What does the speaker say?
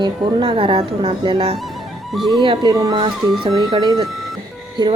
पूर्ण घरातून आपल्याला जी आपली रूमं असतील सगळीकडे हिरवा.